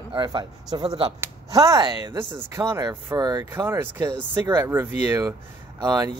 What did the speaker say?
All right, fine. So from the top. Hi, this is Connor for Connor's Cigarette Review on